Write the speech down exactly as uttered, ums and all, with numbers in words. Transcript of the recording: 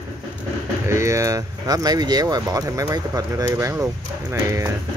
Thì hết máy video rồi, bỏ thêm mấy máy chụp hình vô đây bán luôn. Cái này.